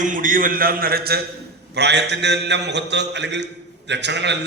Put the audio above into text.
മുടിയുമെല്ലാം നരച്ച് പ്രായത്തിന്റെ എല്ലാം മുഖത്ത് അല്ലെങ്കിൽ ലക്ഷണങ്ങളെല്ലാം.